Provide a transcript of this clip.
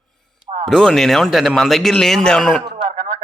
ఇప్పుడు నేనేమంటా అంటే మన దగ్గర లేనిది ఏమన్నా. గురుగారు కన్వర్ట్.